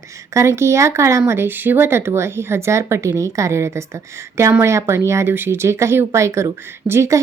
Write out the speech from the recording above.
कारण की या काळामध्ये शिवतत्व हे हजार पटीने कार्यरत असतं. त्यामुळे आपण या दिवशी जे काही उपाय करू, जी काही